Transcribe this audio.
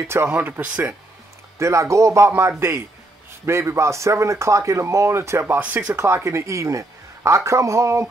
To 100%. Then I go about my day, maybe about 7 o'clock in the morning to about 6 o'clock in the evening. I come home.